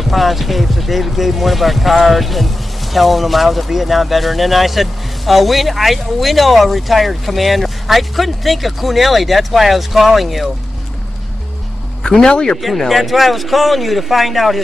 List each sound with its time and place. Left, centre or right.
0.0 s speech: centre
12.0 s speech: centre
12.6 s speech: centre